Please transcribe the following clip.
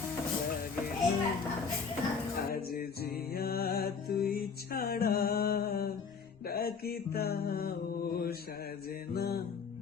লাগে না। আজ জিয়া তুই ছাড়া ডাকি তাও সাজে না।